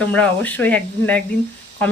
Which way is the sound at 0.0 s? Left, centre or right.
Centre.